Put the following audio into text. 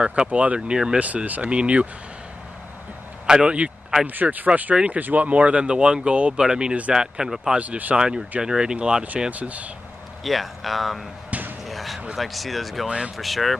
A couple other near misses. I mean, I'm sure it's frustrating because you want more than the one goal, but I mean, is that kind of a positive sign you were generating a lot of chances? Yeah, we'd like to see those go in for sure.